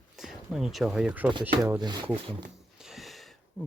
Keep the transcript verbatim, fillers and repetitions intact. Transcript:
Ну нічого, якщо, то ще один купимо. Ну,